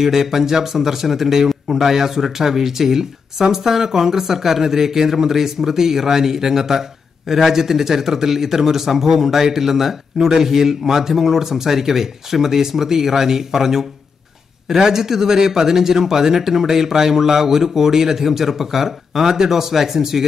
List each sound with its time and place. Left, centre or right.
0.0 s speech: centre